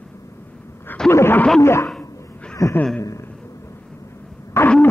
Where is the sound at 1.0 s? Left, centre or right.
Left.